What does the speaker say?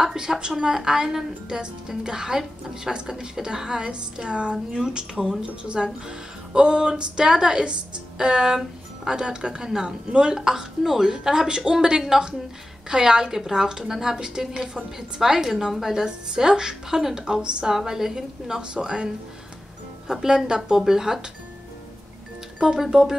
Ich habe schon mal einen, der ist den gehypten, aber ich weiß gar nicht, wie der heißt, der Nude Tone sozusagen. Und der da ist, der hat gar keinen Namen, 080. Dann habe ich unbedingt noch einen Kajal gebraucht und dann habe ich den hier von P2 genommen, weil das sehr spannend aussah, weil er hinten noch so ein Verblender-Bobbel hat. Bobbel, Bobbel.